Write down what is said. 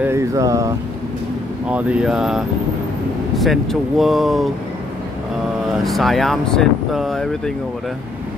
Is all the Central World, Siam Center, everything over there.